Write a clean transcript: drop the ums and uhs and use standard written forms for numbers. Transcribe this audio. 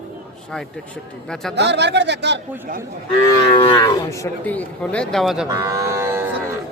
60 61। বেচার দাম 65 হলে দেওয়া যাবে।